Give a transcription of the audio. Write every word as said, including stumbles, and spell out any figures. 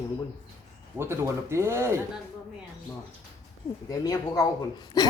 หยังบุญ โอ้ตะดวนหรอกติ อันนั้นบ่แม่น บ่แต่เมียผู้เก่าพุ่น